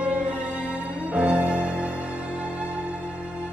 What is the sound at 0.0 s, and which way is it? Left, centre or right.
Music, right.